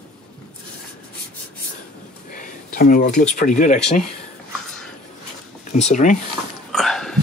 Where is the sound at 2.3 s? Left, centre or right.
Left.